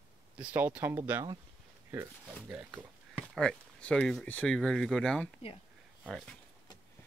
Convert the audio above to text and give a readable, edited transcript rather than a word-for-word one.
Just all tumbled down. Here, I'm gonna go. All right. So you ready to go down? Yeah. All right.